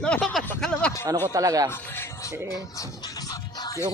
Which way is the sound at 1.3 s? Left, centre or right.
Right.